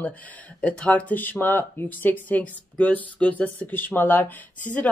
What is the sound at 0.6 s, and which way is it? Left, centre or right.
Speech, centre.